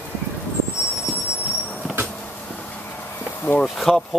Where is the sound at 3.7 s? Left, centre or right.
Centre.